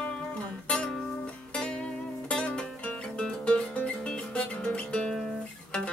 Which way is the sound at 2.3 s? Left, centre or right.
Centre.